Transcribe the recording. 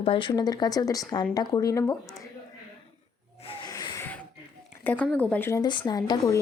গোপাল সোনাদের কাছে, ওদের স্নানটা করিয়ে নেবো। দেখো আমি গোপাল সোনাদের স্নানটা করিয়ে।